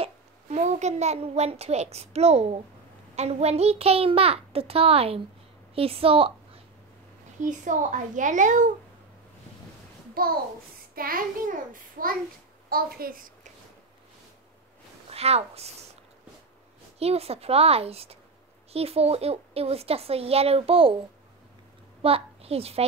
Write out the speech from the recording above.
Morgan then went to explore, and when he came back the time, he saw a yellow ball standing on front of his house. He was surprised. He thought it was just a yellow ball, but his face.